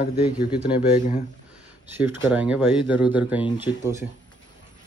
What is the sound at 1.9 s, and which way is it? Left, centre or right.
Speech, centre.